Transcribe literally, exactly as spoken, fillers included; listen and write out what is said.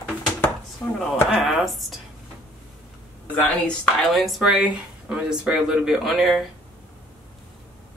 It's not gonna last. Zani styling spray. I'm gonna just spray a little bit on there.